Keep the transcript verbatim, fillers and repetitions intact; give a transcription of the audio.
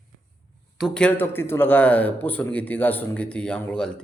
तू खेळतो ती तुला गा पुसून घेते, घासून घेते, आंघोळ घालते.